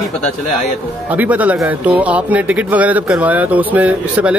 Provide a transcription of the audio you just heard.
पता चला आए तो अभी पता लगा है। तो आपने टिकट वगैरह जब करवाया तो उसमें उससे पहले?